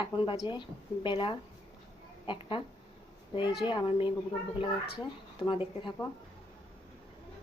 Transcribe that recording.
এখন বাজে বেলা 1টা। তো এই যে আমার মেয়ে গপুকে ভোগ লাগাচ্ছে, তোমরা দেখতে থাকো।